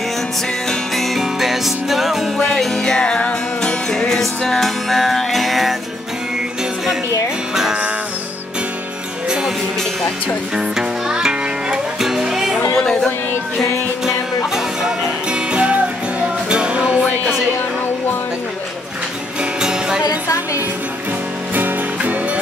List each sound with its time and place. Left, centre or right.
0.7 s music: centre
2.5 s music: centre
3.9 s music: centre
10.5 s music: centre
12.7 s music: centre
14.0 s music: centre
19.6 s music: centre
21.5 s music: right